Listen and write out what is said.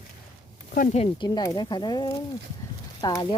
คอนเทนต์กินได้เด้อค่ะเด้อ ตาเลียว